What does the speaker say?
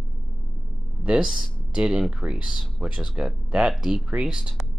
This did increase, which is good. That decreased.